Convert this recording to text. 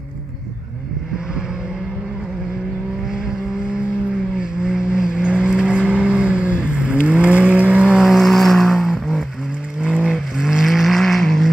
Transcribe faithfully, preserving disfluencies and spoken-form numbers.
(no speech)